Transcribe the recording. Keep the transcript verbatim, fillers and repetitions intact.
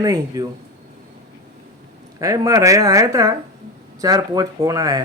નહીં ગયો. હે, મારે આવ્યા હતા, ચાર પાંચ ફોન આવ્યા.